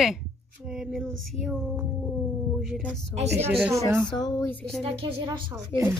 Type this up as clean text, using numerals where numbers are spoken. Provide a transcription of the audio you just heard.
É melancia ou girassol? É girassol. Esse daqui é girassol. Esse aqui.